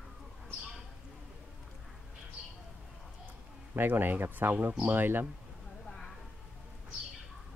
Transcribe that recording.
Mấy con này gặp sâu nó mê lắm.